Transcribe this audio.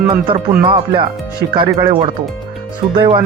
नंतर पुन्हा आपल्या शिकारीकडे वळतो. सुदैवाने.